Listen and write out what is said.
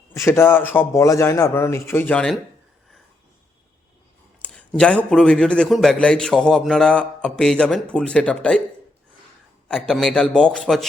সেটা সব বলা যায় না, আপনারা নিশ্চয়ই জানেন। যাই হোক, পুরো ভিডিওটি দেখুন। ব্যাকলাইট সহ আপনারা পেয়ে যাবেন ফুল সেট আপটাই। একটা মেটাল বক্স পাচ্ছেন।